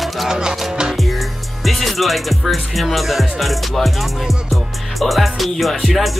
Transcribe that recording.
Right here. This is like the first camera that I started vlogging with. So I was asking you, should I do